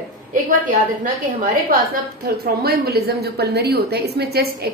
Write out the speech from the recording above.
एक बात याद रखना कि हमारे पास ना थ्रोम्बोएम्बोलिज्म जो पल्मोनरी होता है, इसमें चेस्ट।